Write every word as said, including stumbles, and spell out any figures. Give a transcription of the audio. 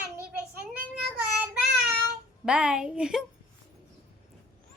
Bye. Bye.